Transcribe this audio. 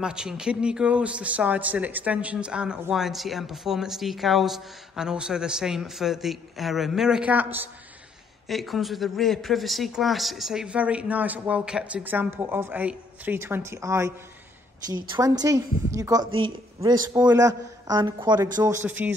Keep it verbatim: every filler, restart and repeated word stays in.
Matching kidney grills, the side sill extensions and Y N C M performance decals, and also the same for the aero mirror caps. It comes with a rear privacy glass. It's a very nice, well-kept example of a three twenty i G twenty. You've got the rear spoiler and quad exhaust diffuser.